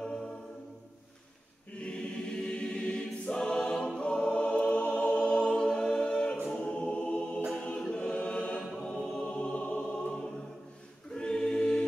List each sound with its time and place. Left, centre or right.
0.0 s choir: centre
1.8 s choir: left
7.5 s a capella: centre
8.5 s choir: centre
11.1 s a capella: centre